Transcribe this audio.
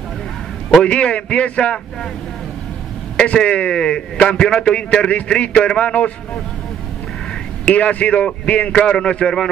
Hoy día empieza ese campeonato interdistrito, hermanos, y ha sido bien claro nuestro hermano.